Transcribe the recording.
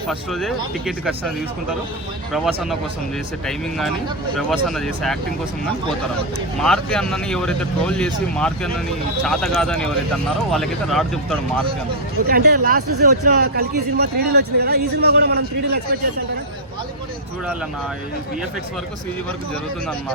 First రోజే ticket ఖచ్చితంగా తీసుకుంటారు. ప్రభాస్ అన్న కోసం చేసే టైమింగ్ కానీ, ప్రభాస్ అన్న చేసే యాక్టింగ్ కోసం కానీ పోతారు అన్న. మారుతి అన్నని ఎవరైతే ట్రోల్ చేసి మారుతి అన్నని చాత కాదని ఎవరైతే అన్నారో వాళ్ళకైతే రాడు చెప్తాడు మారుతి అన్న. ఓకే, అంటే లాస్ట్ వచ్చిన కల్కి సినిమా 3Dలో వచ్చింది కదా, ఈ సినిమా కూడా మనం 3Dలో ఎక్స్పెక్ట్ చేస్తాం కదా? చూడాలన్న, ఈ విఎఫ్ఎక్స్ వరకు, సీజీ వరకు జరుగుతుంది అన్న.